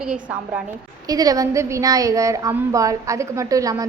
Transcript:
சாம்பிராணி. இதில் வந்து விநாயகர், அம்பாள், அதுக்கு மட்டும் இல்லாமல்.